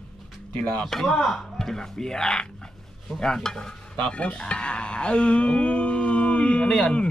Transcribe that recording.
Tilapia. Tilapia. Yan. Tapos, uy, ano yan?